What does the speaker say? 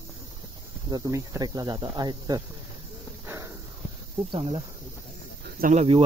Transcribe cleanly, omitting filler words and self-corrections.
जर तुम्ही ट्रेकला जाता आहेत तर खूप चांगला चांगला व्ह्यू.